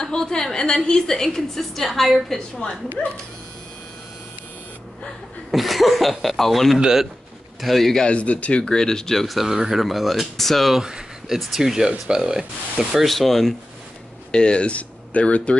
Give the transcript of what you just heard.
The whole time, and then he's the inconsistent higher pitched one. I wanted to tell you guys the two greatest jokes I've ever heard in my life. So, it's two jokes, by the way. The first one is there were three